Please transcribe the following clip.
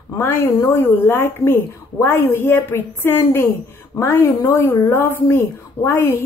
Man, you know you like me. Why you here pretending? Man, you know you love me. Why you